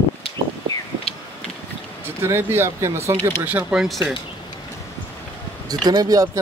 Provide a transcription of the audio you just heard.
जितने भी आपके नसों के प्रेशर पॉइंट्स है, जितने भी आपके।